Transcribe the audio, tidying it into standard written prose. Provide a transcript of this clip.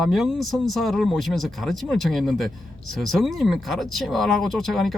사명선사를 모시면서 가르침을 청했는데 스승님 가르침을 하고 쫓아가니까.